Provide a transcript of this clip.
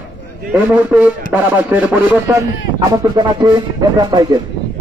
এই মুহূর্তে ধারাভাষ্যের পরিবর্তন, আমন্ত্রণ জানাচ্ছি ইমরান ভাইকে।